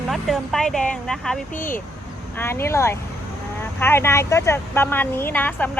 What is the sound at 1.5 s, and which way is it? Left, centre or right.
Speech, left.